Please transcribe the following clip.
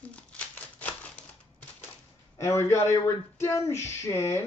And we've got a redemption.